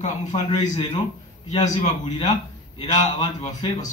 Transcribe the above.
mu fundraiser eno, tujja zibabuulira era abantu baffe.